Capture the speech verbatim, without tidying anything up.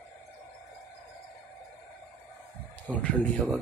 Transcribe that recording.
और ठंडी हवा।